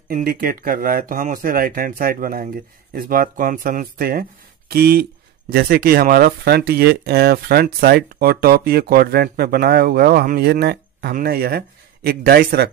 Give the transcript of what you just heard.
Indicate कर रहा है, तो हम उसे right hand side बनाएंगे। इस बात को हम समझते हैं कि जैसे कि हमारा फ्रंट, ये फ्रंट साइड और टॉप ये क्वाड्रेंट में बनाया हुआ है और हमने यह एक डाइस रखा।